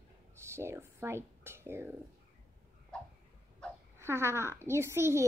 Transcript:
Shadow Fight 2. Haha, you see here.